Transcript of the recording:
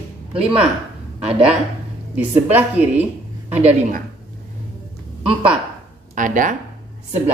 5 ada di sebelah kiri ada 5. 4 ada sebelah.